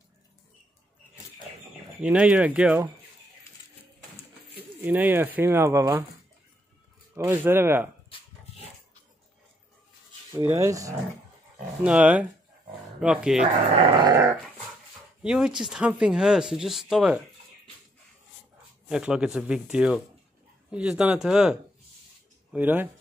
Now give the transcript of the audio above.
You know you're a girl. You know you're a female, Baba. What was that about? Weirdos? No. Rocky. You were just humping her, so just stop it. Act like it's a big deal. You just done it to her. Weirdo.